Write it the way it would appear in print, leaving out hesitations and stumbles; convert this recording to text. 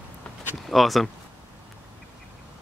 Awesome.